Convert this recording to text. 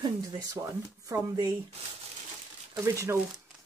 Opened this one from the original.